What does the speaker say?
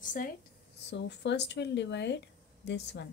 Side. So first we'll divide this one.